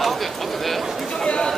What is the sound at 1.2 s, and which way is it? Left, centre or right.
Chatter, left.